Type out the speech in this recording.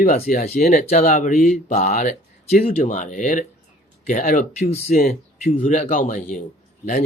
ပါဆရာရှင်တဲ့ကြာသပတေးပါတဲ့ကျေးဇူးတင်ပါတယ်တဲ့။ကဲအဲ့တော့ဖြူစင်ဖြူဆိုတဲ့အကောင့်ပိုင်ရှင်ကိုလမ်း